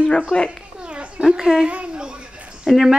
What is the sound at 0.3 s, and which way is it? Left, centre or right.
Speech, centre.